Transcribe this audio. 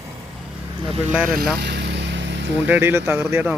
പിള്ളേരെല്ലാം ചൂണ്ടയിടിയിൽ തകൃതിയായിട്ട്.